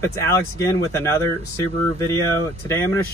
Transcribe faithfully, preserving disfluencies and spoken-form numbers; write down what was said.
It's Alex again with another Subaru video. Today I'm going to